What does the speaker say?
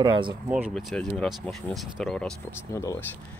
Раза. Может быть, и один раз, может, мне со второго раза просто не удалось.